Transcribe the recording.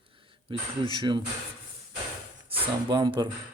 Відкручуємо сам бампер.